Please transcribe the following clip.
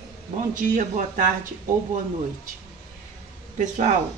Bom dia, boa tarde ou boa noite. Pessoal,